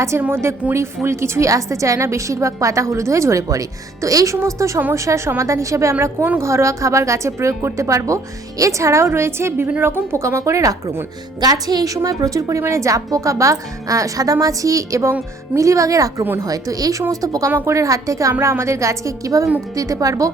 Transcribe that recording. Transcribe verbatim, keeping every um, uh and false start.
গাছের মধ্যে কুঁড়ি ফুল কিছুই আসতে চায় না, বেশিরভাগ পাতা হলুদ হয়ে ঝরে পড়ে। তো এই সমস্ত সমস্যার সমাধান হিসেবে আমরা কোন ঘরোয়া খাবার গাছে প্রয়োগ করতে পারবো? এছাড়াও রয়েছে বিভিন্ন রকম পোকামাকড়ের আক্রমণ। গাছে এই সময় প্রচুর পরিমাণে জাপ পোকা বা সাদামাছি এবং মিলিবাগের আক্রমণ হয়। তো এই সমস্ত পোকামাকড়ের হাত থেকে আমরা আমাদের গাছকে কিভাবে মুক্তি দিতে পারবো?